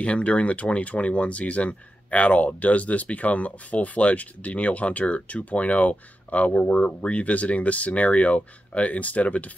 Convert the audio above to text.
Him during the 2021 season at all? Does this become full-fledged Danielle Hunter 2.0, where we're revisiting this scenario instead of a